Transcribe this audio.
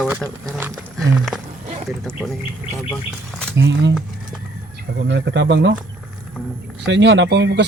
Wata karon. Pero tako na yung tabang. Ako na nagkatabang, no? Sa inyo, napa may bugas.